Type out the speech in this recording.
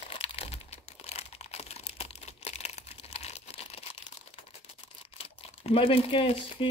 Maar ik ben kei.